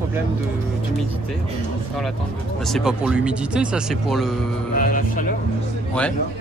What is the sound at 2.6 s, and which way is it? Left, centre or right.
Speech, centre.